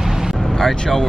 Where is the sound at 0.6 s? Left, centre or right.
Centre.